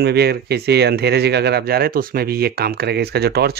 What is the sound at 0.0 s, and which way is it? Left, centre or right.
Speech, right.